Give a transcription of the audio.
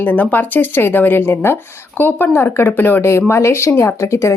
നിന്നും പർച്ചേസ് ചെയ്തവരിൽ നിന്ന് കൂപ്പൺ നറുക്കെടുപ്പിലൂടെ മലേഷ്യൻ യാത്രയ്ക്ക്.